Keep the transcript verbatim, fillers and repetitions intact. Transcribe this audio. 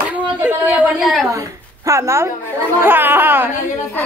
Yo me lo voy a guardar aquí. Jamás.